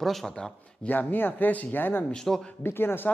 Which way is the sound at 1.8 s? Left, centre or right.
Left.